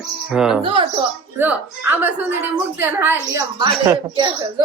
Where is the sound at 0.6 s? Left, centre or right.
Centre.